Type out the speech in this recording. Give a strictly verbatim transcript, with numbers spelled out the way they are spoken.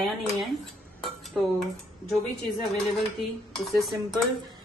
नहीं है, तो जो भी चीज़ें अवेलेबल थी उससे सिंपल।